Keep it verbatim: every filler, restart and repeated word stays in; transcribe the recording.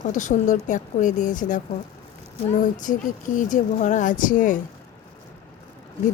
কত সুন্দর প্যাক করে দিয়েছে দেখো, মনে হচ্ছে কি কী যে ভরা আছে।